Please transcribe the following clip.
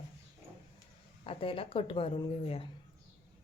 आता याला कट मारून घेऊया.